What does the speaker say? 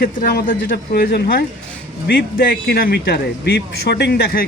ক্ষেত্রে আমাদের যেটা প্রয়োজন হয়, বিপ দেয় কিনা মিটারে, বিপ শর্টিং দেখায়।